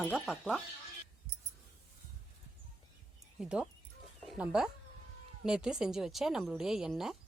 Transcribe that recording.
வாங்க பார்க்கலாம். இதோ நம்ம நேற்று செஞ்சு வச்ச நம்மளுடைய எண்ணெய்.